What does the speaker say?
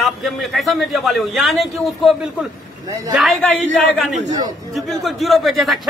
आप कैसा मीडिया वाले हो, यानी कि उसको बिल्कुल जाएगा ही जाएगा नहीं जी, बिल्कुल जीरो पे जैसा।